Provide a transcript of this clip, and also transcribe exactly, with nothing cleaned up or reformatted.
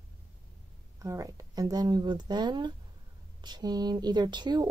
All right, and then we will then chain either two.